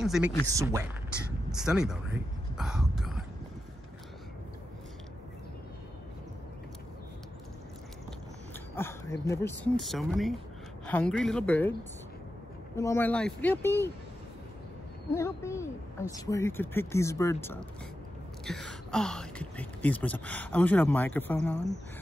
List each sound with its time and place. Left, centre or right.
0.0 s speech: centre
1.5 s a sound: centre
8.7 s speech: centre
12.7 s speech: centre
15.1 s speech: centre